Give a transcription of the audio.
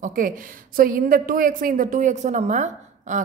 okay, so இந்த 2xும் இந்த 2xும் நம்ம